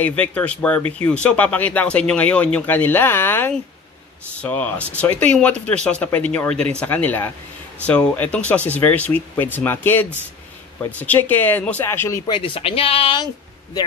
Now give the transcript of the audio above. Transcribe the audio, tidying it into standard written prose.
Victor's Barbecue. So, papakita ko sa inyo ngayon yung kanilang sauce. So, ito yung one of their sauce na pwede nyo orderin sa kanila. So, itong sauce is very sweet. Pwede sa mga kids, pwede sa chicken, most actually, pwede sa kanyang their